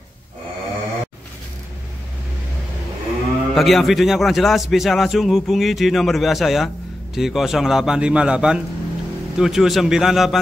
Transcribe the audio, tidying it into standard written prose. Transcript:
Bagi yang videonya kurang jelas bisa langsung hubungi di nomor WA saya di 0858 798.